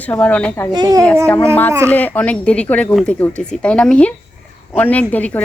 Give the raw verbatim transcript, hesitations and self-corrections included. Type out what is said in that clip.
সবার অনেক আগে থেকে। আজকে আমরা মা ছেলে অনেক দেরি করে ঘুম থেকে উঠেছি, তাই না মিহির? অনেক দেরি করে।